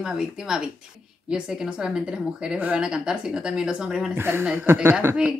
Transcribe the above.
Víctima, víctima. Yo sé que no solamente las mujeres van a cantar, sino también los hombres van a estar en la discoteca.